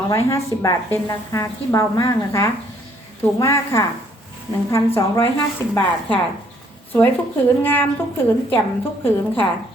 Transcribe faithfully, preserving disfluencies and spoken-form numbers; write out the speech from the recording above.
ร้อยห้าสิบ บาทเป็นราคาที่เบามากนะคะ ถูกมากค่ะ หนึ่งพันสองร้อยห้าสิบ บาทค่ะ สวยทุกผืนงามทุกผืนแจ่มทุกผืนค่ะ